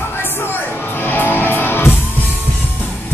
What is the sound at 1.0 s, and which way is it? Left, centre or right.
Music, left.